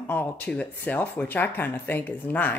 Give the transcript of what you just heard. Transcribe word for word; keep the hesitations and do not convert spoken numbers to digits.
all to itself, which I kind of think is nice.